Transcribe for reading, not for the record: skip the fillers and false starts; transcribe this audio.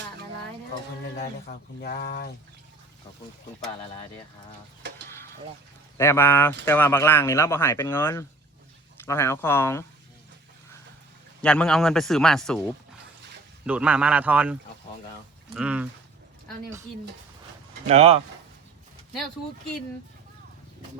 ป้าหลายๆเด้อ ขอบคุณหลายๆนะครับคุณยาย ขอบคุณคุณป้าหลายๆเด้อครับ แต่ว่าบักล่างนี่เราบ่ใหายเป็นเงิน เราใหายเอาของยันมึงเอาเงินไปซื้อมาสูบ ดูดมามาราธอน เอาของก็เอา อืม เอาแนวกิน เนาะ แนวชูกิน